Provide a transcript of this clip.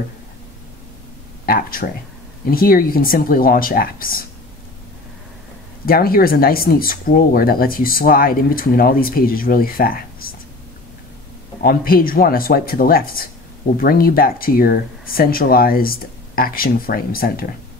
App tray. And here you can simply launch apps. Down here is a nice neat scroller that lets you slide in between all these pages really fast. On page 1, a swipe to the left will bring you back to your centralized action frame center.